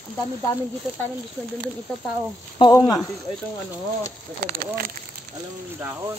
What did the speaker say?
Ang dami-dami dito tanim. Diyos ko, doon ito pa oh. Oo nga. Itong ano, kasi doon. Alam mo yung dahon.